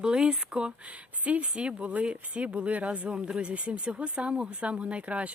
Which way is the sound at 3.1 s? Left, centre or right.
Right.